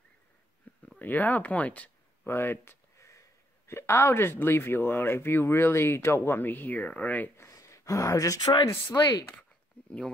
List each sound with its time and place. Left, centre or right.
0.9 s speech: left
2.2 s a sound: left
3.6 s speech: left
7.3 s speech: left
9.8 s speech: left